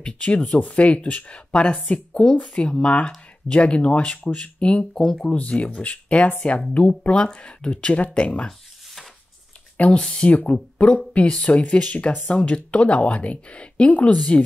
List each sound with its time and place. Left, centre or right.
0.0 s speech: left
5.2 s speech: left
8.5 s a sound: centre
9.8 s speech: left